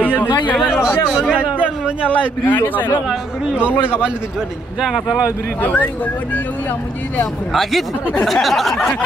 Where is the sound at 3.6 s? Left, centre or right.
Right.